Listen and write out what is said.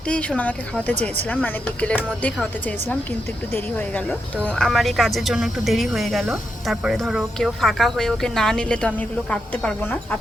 সোনামাকে খাওয়াতে চেয়েছিলাম, মানে বিকেলের মধ্যেই খাওয়াতে চেয়েছিলাম, কিন্তু একটু দেরি হয়ে গেল। তো আমার এই কাজের জন্য একটু দেরি হয়ে গেল। তারপরে ধরো কেউ ফাঁকা হয়ে ওকে না নিলে তো আমি এগুলো কাটতে পারবো না। আর